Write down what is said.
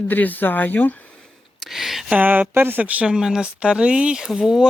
Відрізаю. Персик вже в мене старий, хворий.